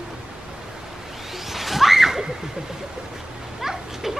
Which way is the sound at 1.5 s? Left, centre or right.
Centre.